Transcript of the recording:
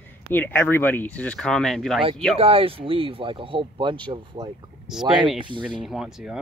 We need everybody to just comment and be like, yo. You guys leave like a whole bunch of like spam it if you really want to.